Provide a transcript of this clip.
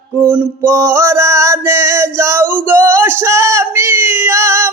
কোন পরাণে যাও গো স্বামী।